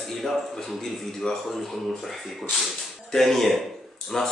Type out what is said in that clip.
أسئلة باش ندير فيديو آخر نكون نشرح فيه كل شيء. ثانيا.